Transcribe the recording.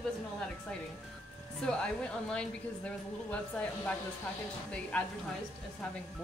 Wasn't all that exciting. So I went online because there was a little website on the back of this package they advertised as having